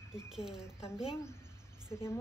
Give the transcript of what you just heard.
Y que también sería